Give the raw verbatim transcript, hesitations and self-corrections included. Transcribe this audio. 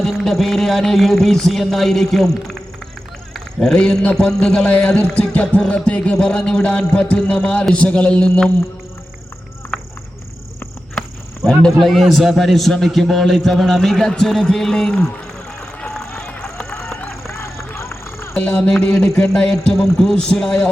അതിന്റെ പേര് Anu U B C എന്നായിരിക്കും. എറിയുന്ന പന്തുകളെ അതിർത്തിക്കപ്പുറത്തേക്ക് പറഞ്ഞുവിടാൻ പറ്റുന്ന മാരിശകളിൽ നിന്നും രണ്ട് പ്ലേയേഴ്സ് പരിശ്രമിക്കുമ്പോൾ ഇത്തവണ മികച്ചൊരു ഫീൽഡിംഗ്. എല്ലാം നേടിയെടുക്കേണ്ട ഏറ്റവും ക്രൂഷ്യലായ.